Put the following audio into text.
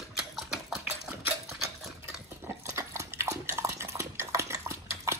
(no speech)